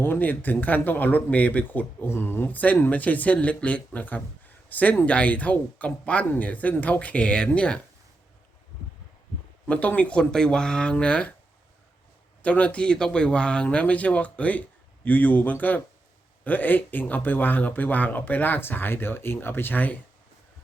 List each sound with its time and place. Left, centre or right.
0.0 s speech: left
9.6 s speech: centre
12.4 s speech: centre